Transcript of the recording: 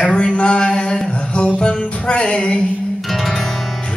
Every night I hope and pray.